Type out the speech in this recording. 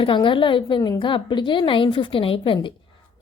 కంగారులో అయిపోయింది. ఇంకా అప్పటికే 9:15 అయిపోయింది.